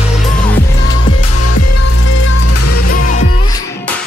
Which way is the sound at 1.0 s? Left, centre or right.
Left.